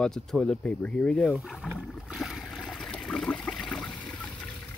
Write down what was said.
Lots of toilet paper. Here we go.